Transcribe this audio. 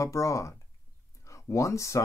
Abroad. One